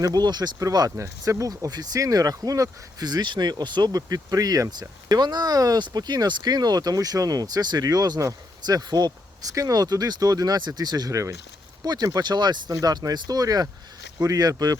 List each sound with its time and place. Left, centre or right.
0.0 s speech: right
0.9 s speech: right
11.1 s speech: right
11.9 s speech: right